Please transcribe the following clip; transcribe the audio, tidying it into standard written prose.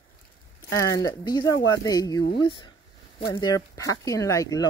And these are what they use when they're packing like